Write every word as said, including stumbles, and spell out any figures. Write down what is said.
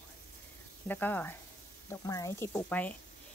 แล้วก็ ดอกไม้ที่ปลูกไว้